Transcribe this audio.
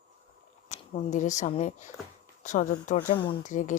মন্দিরের সামনে সদর দরজা, মন্দিরের গেট।